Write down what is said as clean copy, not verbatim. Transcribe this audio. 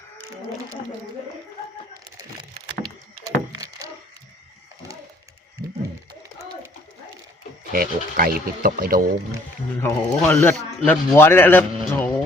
แค่อกไก่ไปตกไอ้โดม โอ้โหเลือดวัวนี่แหละเลือดโอ้โห